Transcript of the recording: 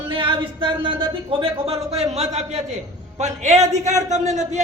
તમને આ વિસ્તારના અંદરથી ખોબે ખોબા લોકોએ મત આપ્યા છે, પણ એ અધિકાર તમને નથી.